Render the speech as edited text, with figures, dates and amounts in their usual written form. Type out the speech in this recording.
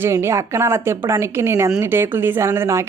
చేయండి. అక్కన అలా తిప్పడానికి నేను అన్ని టేకులు తీసాననేది నాకు.